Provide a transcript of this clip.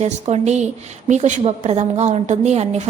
చేసుకోండి. మీకు శుభప్రదంగా ఉంటుంది. అన్ని.